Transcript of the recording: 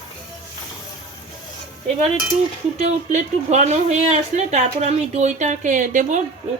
এবার একটু ফুটে উঠলে, একটু ঘন হয়ে আসলে তারপর আমি দইটাকে দেবো।